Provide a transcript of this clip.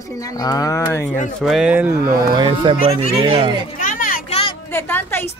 Ah, en el suelo, esa es buena idea. Cama, ya de tanta historia.